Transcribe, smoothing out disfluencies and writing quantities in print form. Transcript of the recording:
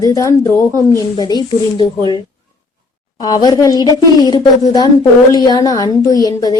அதுதான் துரோகம் என்பதை புரிந்து கொள். அவர்களிடத்தில் இருப்பதுதான் போலியான அன்பு என்பதை.